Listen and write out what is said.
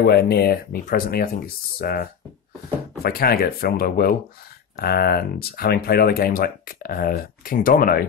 Nowhere near me presently. I think it's if I can get it filmed, I will. And having played other games like Kingdomino,